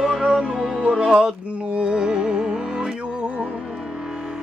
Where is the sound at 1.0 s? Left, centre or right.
Right.